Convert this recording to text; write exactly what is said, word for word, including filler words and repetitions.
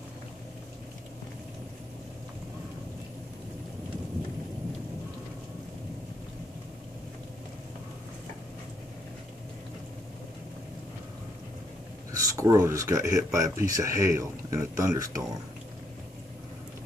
The squirrel just got hit by a piece of hail in a thunderstorm.